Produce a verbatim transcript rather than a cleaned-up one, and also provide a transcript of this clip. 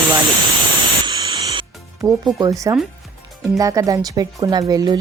పోపు కోసం ఇందాక దంచి పెట్టుకున్న వెల్లుల్లి.